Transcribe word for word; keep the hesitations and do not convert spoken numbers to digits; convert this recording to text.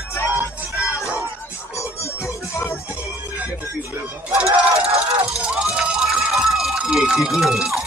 Penalty goes on. P A T good.